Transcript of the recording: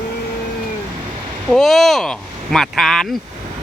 โอ้ มาตรฐาน